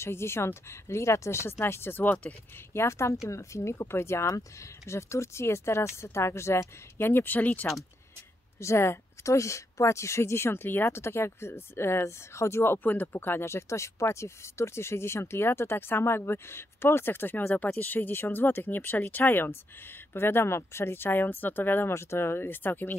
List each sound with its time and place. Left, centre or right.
0.0 s speech: left
8.5 s speech: left